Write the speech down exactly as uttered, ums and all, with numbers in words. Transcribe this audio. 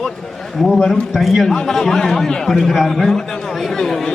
மூவரும் தையல் இயந்திரம் பெறுகிறார்கள்.